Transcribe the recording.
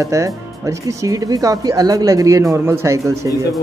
आता है। और इसकी सीट भी काफ़ी अलग लग रही है नॉर्मल साइकिल से भी।